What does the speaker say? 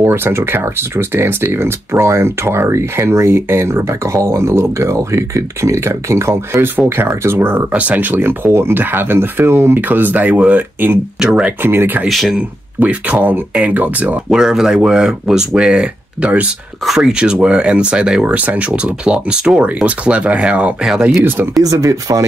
Four essential characters, which was Dan Stevens, Brian Tyree Henry, and Rebecca Holland, the little girl who could communicate with King Kong. Those four characters were essentially important to have in the film because they were in direct communication with Kong and Godzilla. Wherever they were was where those creatures were, and say they were essential to the plot and story. It was clever how they used them. It is a bit funny.